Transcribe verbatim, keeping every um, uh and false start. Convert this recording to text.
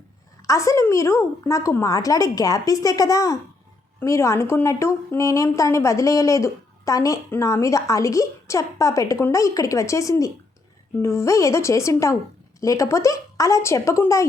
అసలు మీరు నాకు మాట్లాడే గ్యాప్ ఇస్తే కదా. మీరు అనుకున్నట్టు నేనేం తనని వదిలేయలేదు. తనే నా మీద అలిగి చెప్పా పెట్టకుండా ఇక్కడికి వచ్చేసింది. నువ్వే ఏదో చేసుంటావు, లేకపోతే అలా చెప్పకుండా.